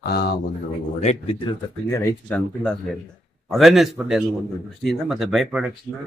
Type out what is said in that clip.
ಒಂದು ರೇಟ್ ಬಿದ್ದಿರತಕ್ಕಂಗೆ ರೈತರಿಗೆ ಅನುಕೂಲ ಆಗಲಿ ಅಂತ, ಅವೇರ್ನೆಸ್ ಬರಲಿ ಅನ್ನೋ ಒಂದು ದೃಷ್ಟಿಯಿಂದ ಮತ್ತು ಬೈ ಪ್ರಾಡಕ್ಟ್ಸ್ನ.